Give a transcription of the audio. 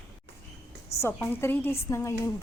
So, pang 3 days na ngayon.